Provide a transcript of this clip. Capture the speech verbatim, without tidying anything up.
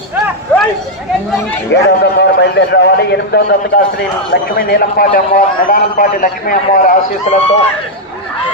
ఏడవ జత వారు బయలుదేరి రావాలి. ఎనిమిదవ జతగా శ్రీ లక్ష్మీ నీలంపాటి అమ్మవారి, నిదానంపాటి లక్ష్మీ అమ్మవారి ఆశీస్సులతో.